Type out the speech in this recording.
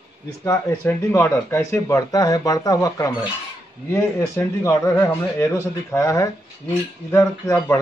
इसका ascending order कैसे बढ़ता है, बढ़ता हुआ क्रम है। ये असेंडिंग ऑर्डर है, हमने एरो से दिखाया है, ये इधर क्या बढ़।